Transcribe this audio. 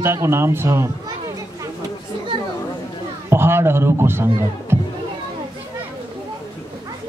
कविताको नाम छ पहाडहरूको सङ्गत।